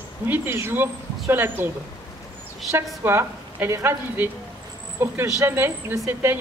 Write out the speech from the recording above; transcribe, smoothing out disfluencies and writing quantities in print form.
Nuit et jour sur la tombe. Chaque soir, elle est ravivée pour que jamais ne s'éteigne.